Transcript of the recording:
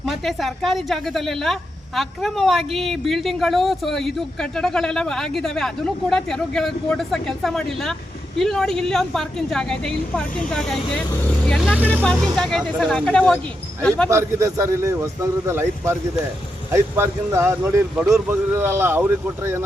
ಮತ್ತು ಸರ್ಕಾರಿ ಜಾಗದಲ್ಲೆಲ್ಲ ಅಕ್ರಮವಾಗಿ ಬಿಲ್ಡಿಂಗ್ಗಳು, ಇದು ಕಟ್ಟಡಗಳೆಲ್ಲ ಆಗಿದ್ದಾವೆ. ಅದನ್ನು ಕೂಡ ತೆರವುಗೊಳಿಸೋ ಕೆಲಸ ಮಾಡಿಲ್ಲ. ಇಲ್ಲಿ ನೋಡಿ, ಇಲ್ಲಿ ಒಂದು ಪಾರ್ಕಿಂಗ್ ಜಾಗ ಇದೆ, ಇಲ್ಲಿ ಪಾರ್ಕಿಂಗ್ ಜಾಗ ಇದೆ, ಎಲ್ಲ ಕಡೆ ಪಾರ್ಕಿಂಗ್ ಜಾಗ ಇದೆ ಸರ್. ಆ ಕಡೆ ಹೋಗಿ. ಐದು ಪಾರ್ಕ್ ಇದೆ ಸರ್ ಇಲ್ಲಿ ಹೊಸನಗರದಲ್ಲಿ. ಐದು ಪಾರ್ಕ್ ಇದೆ. ಐದು ಪಾರ್ಕಿಂದ ನೋಡಿ, ಇಲ್ಲಿ ಬಡವ್ರು ಬಗ್ರಿರಲ್ಲ, ಅವ್ರಿಗೆ ಕೊಟ್ರೆ.